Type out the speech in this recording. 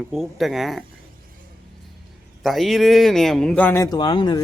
கூப்பிட்டேங்க. தயிர் நீ முந்தா நேற்று வாங்கினது.